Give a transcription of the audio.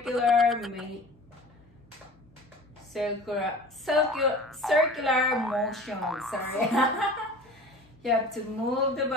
Circular motion. Sorry. You have to move the